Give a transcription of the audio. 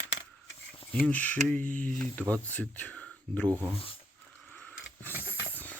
Інший 22-го.